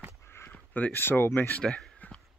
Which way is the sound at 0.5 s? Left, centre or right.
Left.